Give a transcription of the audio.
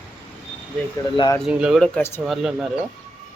ఇక్కడ లాడ్జింగ్లో కూడా కస్టమర్లు ఉన్నారు.